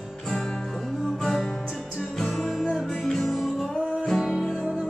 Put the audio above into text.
Don't know what to do whenever you are.